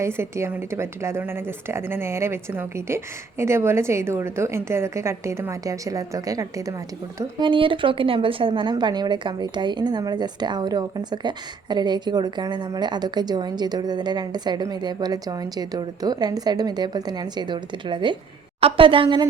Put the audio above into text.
Set ചെയ്യാൻ വേണ്ടിയിട്ട് പറ്റില്ല. അതുകൊണ്ട് തന്നെ ജസ്റ്റ് അതിനെ നേരെ വെച്ച് നോക്കിയിട്ട് ഇതേപോലെ ചെയ്ത് കൊടുത്തു. എന്നിട്ട് അതൊക്കെ കട്ട് ചെയ്ത് മാറ്റി, ആവശ്യമില്ലാത്തതൊക്കെ കട്ട് ചെയ്ത് മാറ്റി കൊടുത്തു. അങ്ങനെ ഈ ഒരു ഫ്രോക്കിന്റെ 50% പണി ഇവിടെ കംപ്ലീറ്റ് ആയി. ഇനി നമ്മൾ ജസ്റ്റ് ആ ഒരു ഓപ്പൺസൊക്കെ റെഡിയാക്കി കൊടുക്കുകയാണ്. നമ്മൾ അതൊക്കെ ജോയിൻ ചെയ്ത് കൊടുത്തു. അതിന്റെ രണ്ട് സൈഡും ഇതേപോലെ ജോയിൻ ചെയ്ത് കൊടുത്തു. രണ്ട് സൈഡും ഇതേപോലെ തന്നെയാണ് ചെയ്ത് കൊടുത്തിട്ടുള്ളത്. അപ്പോൾ അതങ്ങനെ.